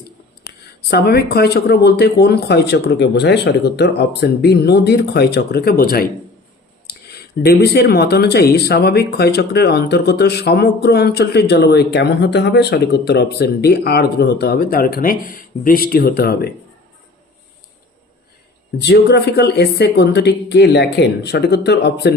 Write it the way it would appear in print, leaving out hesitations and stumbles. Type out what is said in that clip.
স্বাভাবিক ক্ষয়চক্র বলতে কোন ক্ষয়চক্রকে বোঝায়? সঠিক উত্তর অপশন বি, নদীর ক্ষয়চক্রকে বোঝায়। ডেভিসের মত অনুযায়ী স্বাভাবিক ক্ষয়চক্রের অন্তর্গত সমগ্র অঞ্চলটির জলবায়ু কেমন হতে হবে? সঠিক উত্তর অপশন ডি, আর্দ্র হতে হবে, তার এখানে বৃষ্টি হতে হবে। জিওগ্রাফিক্যাল এসে গ্রন্থটি কে লেখেন? সঠিক উত্তর অপশন